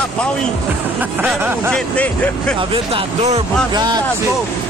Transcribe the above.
Pau em Venom GT. Aventador, Bugatti.